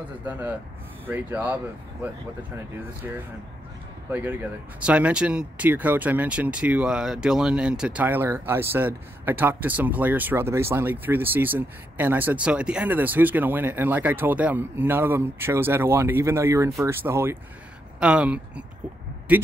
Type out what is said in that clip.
Has done a great job of what they're trying to do this year and play good together. So I mentioned to your coach, I mentioned to Dylan and to Tyler, I said, I talked to some players throughout the Baseline League through the season, and I said, so at the end of this, who's going to win it? And like I told them, none of them chose Etiwanda, even though you were in first the whole year. Did